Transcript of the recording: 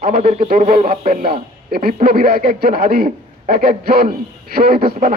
আমাদেরকে দুর্বল ভাববেন না। এই বিপ্লবীরা এক একজন হাদি, এক একজন শহীদ উসমান।